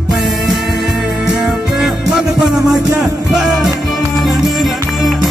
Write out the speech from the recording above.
Πάμε Παναμάκια.